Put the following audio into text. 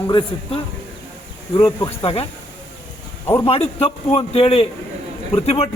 ಕಾಂಗ್ರೆಸ್ ಇತ್ತು ವಿರೋಧ ಪಕ್ಷದಾಗ. ಅವ್ರು ಮಾಡಿದ ತಪ್ಪು ಅಂತೇಳಿ ಪ್ರತಿಭಟನೆ.